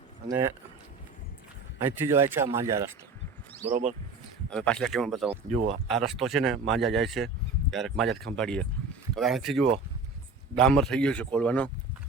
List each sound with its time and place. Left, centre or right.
0.3 s speech: centre
1.8 s speech: centre
3.7 s speech: right
4.4 s speech: centre
5.3 s speech: right
5.9 s speech: centre